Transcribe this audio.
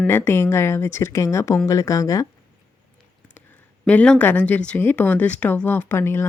தேங்காய் வச்சுருக்கேங்க பொங்கலுக்காக. வெல்லம் கரைஞ்சிருச்சுங்க. இப்போ வந்து ஸ்டவ் ஆஃப் பண்ணிடலாம்.